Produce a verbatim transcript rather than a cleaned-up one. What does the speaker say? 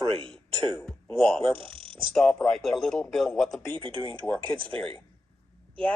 Three, two, one. Where? Stop right there, little Bill. What the beep you doing to our kids, very? Yeah.